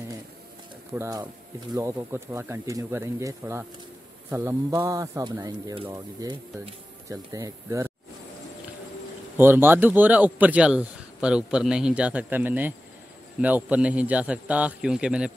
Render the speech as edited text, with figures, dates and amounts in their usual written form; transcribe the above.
थोड़ा इस व्लॉग को थोड़ा कंटिन्यू करेंगे, थोड़ा सा लंबा सा बनाएंगे व्लॉग ये। चलते हैं घर। और माधु बोल रहा ऊपर चल, पर ऊपर नहीं जा सकता। मैं ऊपर नहीं जा सकता क्योंकि मैंने।